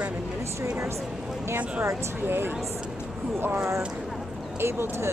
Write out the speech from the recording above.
Administrators and for our TAs who are able to